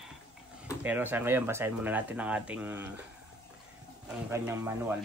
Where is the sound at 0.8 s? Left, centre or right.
Centre.